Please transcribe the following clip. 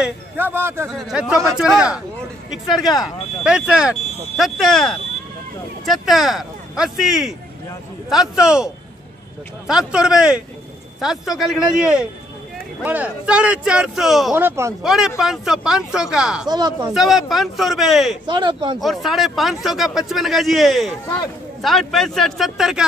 क्या बात है। 655 का, 61 का, 65, 70, 75, 80, 700, 700 रुपए, 700 का लिखना जी। 450, 475, 500 का, 525 रुपए, 550 और 550 का 55 का जी। 60, 65, 70 का।